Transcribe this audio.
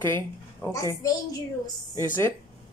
Okay. That's dangerous. Is it?